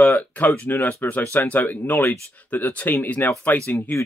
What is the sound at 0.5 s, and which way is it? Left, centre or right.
Speech, left.